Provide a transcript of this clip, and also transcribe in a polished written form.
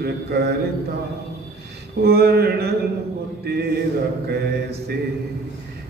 करता, वर्णन हो तेरा कैसे।